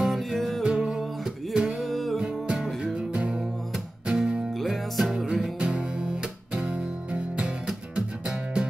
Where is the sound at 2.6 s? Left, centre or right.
Centre.